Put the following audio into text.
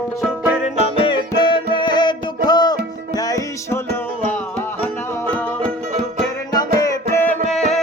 সুখের নামে প্রেমে দুঃখ দেয় 16 আনা। সুখের নামে প্রেমে।